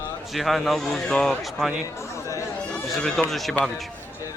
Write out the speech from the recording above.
Przyjechałem na obóz do Hiszpanii, żeby dobrze się bawić.